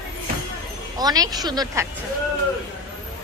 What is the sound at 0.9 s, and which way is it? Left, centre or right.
Speech, centre.